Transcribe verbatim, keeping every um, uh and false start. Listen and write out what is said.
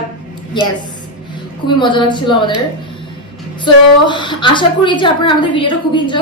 Yes, খুবই মজা লাগছিল আমাদের। সো আশা করি যে আপনারা আমাদের ভিডিওটা খুবই এনজয়।